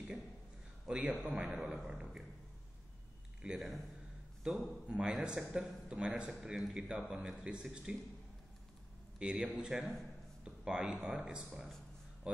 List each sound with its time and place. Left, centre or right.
0.8 s a man's voice: centre
3.4 s a man's voice: centre
9.2 s a man's voice: centre